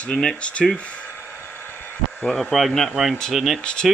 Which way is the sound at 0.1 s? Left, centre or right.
Centre.